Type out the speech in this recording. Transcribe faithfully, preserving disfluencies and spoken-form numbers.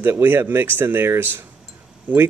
That we have mixed in there is we